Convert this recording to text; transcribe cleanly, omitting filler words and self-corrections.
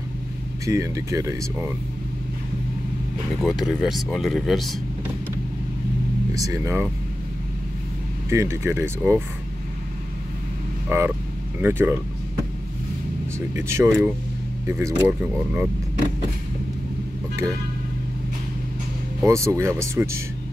P indicator is on. Let me go to reverse, only reverse. You see now P indicator is off, R neutral. So it show you if it's working or not. Okay. Also we have a switch.